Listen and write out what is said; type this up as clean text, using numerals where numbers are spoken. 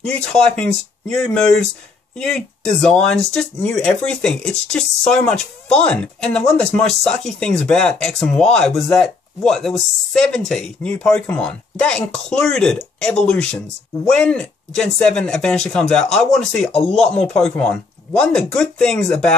New typings, new moves, new designs, just new everything. It's just so much fun. And the one of the most sucky things about X and Y was that, what, there was 70 new Pokemon. That included evolutions. When Gen 7 eventually comes out, I want to see a lot more Pokemon. One of the good things about